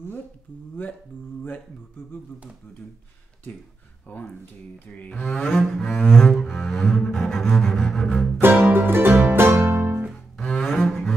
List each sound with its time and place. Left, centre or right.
4.1 s cattle: centre
5.6 s double bass: centre
6.0 s cello: centre
6.4 s double bass: centre
8.5 s music: right
9.6 s guitar: right
10.3 s cello: centre
10.7 s double bass: centre